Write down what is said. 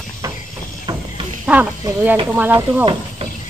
Tamat ni Ruyan tumalaw tuhaw.